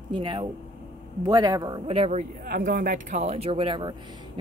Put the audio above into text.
you know, whatever, I'm going back to college or whatever.